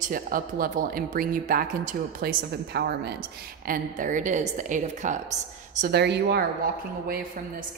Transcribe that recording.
To up level and bring you back into a place of empowerment. And there it is, the Eight of Cups. So there you are, walking away from this.